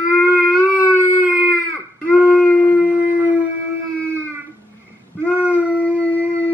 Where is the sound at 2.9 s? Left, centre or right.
Centre.